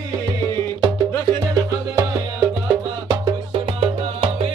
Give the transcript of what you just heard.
دخل الحضرة يا بابا. والشمعة.